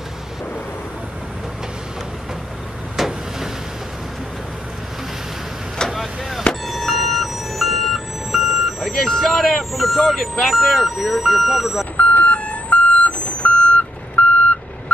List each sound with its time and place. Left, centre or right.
3.0 s a sound: centre
5.9 s vehicle: centre
8.9 s speech: centre
12.0 s reversing beeps: left